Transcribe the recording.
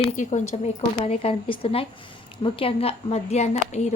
వీరికి కొంచెం ఎక్కువగానే కనిపిస్తున్నాయి. ముఖ్యంగా మధ్యాహ్నం ఈ.